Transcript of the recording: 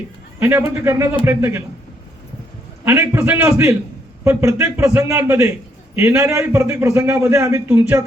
आणि आपण ते करण्याचा प्रयत्न केला. अनेक प्रसंग असतील, पण प्रत्येक प्रसंगांमध्ये, येणाऱ्या प्रत्येक प्रसंगामध्ये आम्ही तुमच्या.